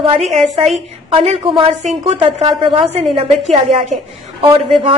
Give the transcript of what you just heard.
प्रभारी एसआई अनिल कुमार सिंह को तत्काल प्रभाव से निलंबित किया गया है और विभाग।